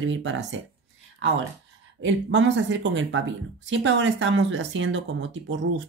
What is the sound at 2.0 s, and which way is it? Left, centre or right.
Speech, right.